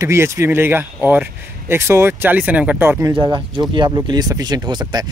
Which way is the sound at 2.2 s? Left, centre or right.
Right.